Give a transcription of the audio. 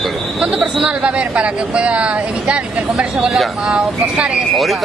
¿Cuánto personal va a haber para que pueda evitar que el comercio vuelva a postar en ese lugar?